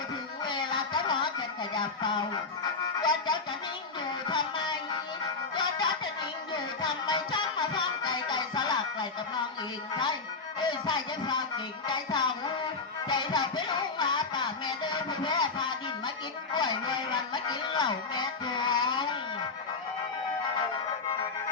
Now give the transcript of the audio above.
ถึงเวลาเจ้าหมอแค่ขยับเป่า ตัวเจ้าจะนิ่งอยู่ทำไม ตัวเจ้าจะนิ่งอยู่ทำไม ช่างมาฟังไกลๆ สลักไกลกับน้องเองใช่ เอ้ย ใช่จะฟังเก่งใจเท่า ใจเท่าไปลงมาป่าแม่เด้อ ผู้แพ้พาดินมากินกล้วย รวยวันมากินเหล้าแม่คง